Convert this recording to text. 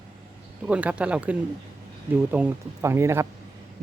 ทุกคนครับถ้าเราขึ้น อยู่ตรงฝั่งนี้นะครับ